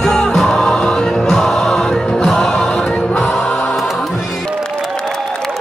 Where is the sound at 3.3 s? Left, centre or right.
Centre.